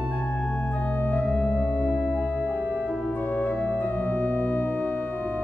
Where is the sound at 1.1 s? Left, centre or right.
Left.